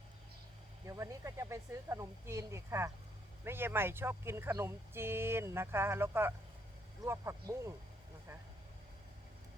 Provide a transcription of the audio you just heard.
เดี๋ยววันนี้ก็จะไปซื้อขนมจีนอีกค่ะแม่ยายใหม่ชอบกินขนมจีนนะคะ แล้วก็ ลวกผักบุ้งนะคะ